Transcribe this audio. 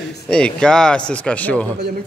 Vem cá, seus cachorros.